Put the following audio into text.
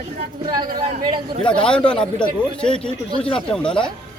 ఇలా గాయం నా బిడ్డకు చేయికి ఇప్పుడు చూసినట్టే ఉండాలా?